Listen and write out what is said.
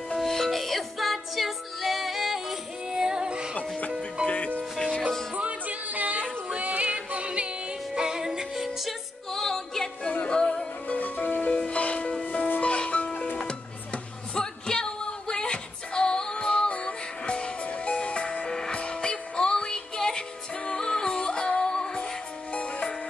If I just lay here, would you lie with me and just forget the world? Forget what we're told before we get too old.